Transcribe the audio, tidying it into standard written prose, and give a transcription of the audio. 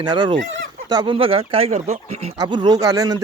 येणारा रोग. तर आपण बघा काय करतो, आपण रोग आल्यानंतर.